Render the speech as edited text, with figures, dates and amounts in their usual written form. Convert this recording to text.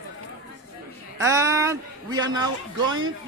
And we are now going.